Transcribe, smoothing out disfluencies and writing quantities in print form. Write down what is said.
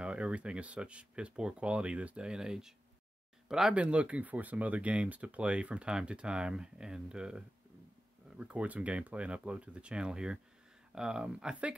Everything is such piss poor quality this day and age. But I've been looking for some other games to play from time to time and record some gameplay and upload to the channel here. I think